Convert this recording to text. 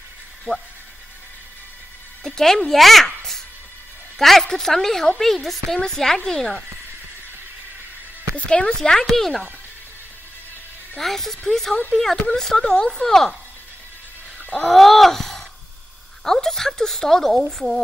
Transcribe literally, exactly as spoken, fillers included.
What? The game yacked! Guys, could somebody help me? This game is yagging. This game is yagging. Guys, just please help me. I don't want to start over. Oh, I'll just have to start over.